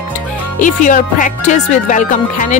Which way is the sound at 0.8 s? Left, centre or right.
Left.